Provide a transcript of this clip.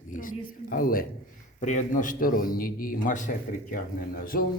Хвіст. Але при односторонній дії масетри тягне назовні.